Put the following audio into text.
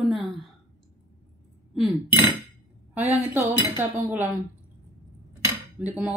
Na. Sayang ito, oh, matapon ko lang. Hindi ko.